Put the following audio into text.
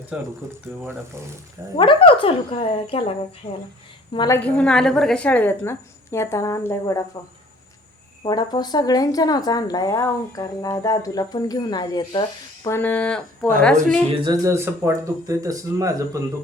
चालू करतोय वडापाव काय. वडापाव चालू काय केला का खायला? मला घेऊन आलं बरं का शाळेत ना, येताना आणलाय वडापाव. वडापाव सगळ्यांच्या नावाचा आणलाय, ओंकारला दादूला पण घेऊन आले तर पण पोरासनी. हे जसं पोट दुखतंय तसंच माझं पण दुखतंय.